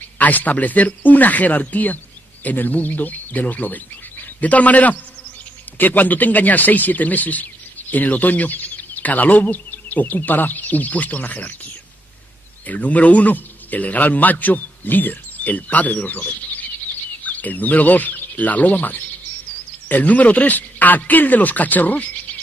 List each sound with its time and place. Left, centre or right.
0.2 s a man's voice: left